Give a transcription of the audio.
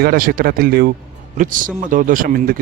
क्षेत्रातील देव वृत्सम द्वादशम हिंद.